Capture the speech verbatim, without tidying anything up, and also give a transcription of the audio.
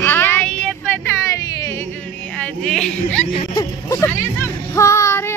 आइए पधारिए गुड़िया जी। हाँ। अरे।